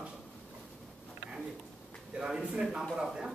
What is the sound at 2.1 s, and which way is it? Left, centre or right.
Speech, centre.